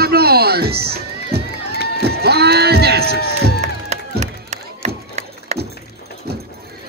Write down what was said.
Noise. Fine dancers.